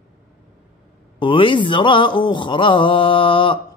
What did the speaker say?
وزر أخرى.